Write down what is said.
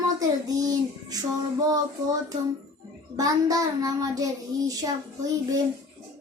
কিয়ামতের দিন সর্বপ্রথম বান্দার নামাজের হিসাব হইবে।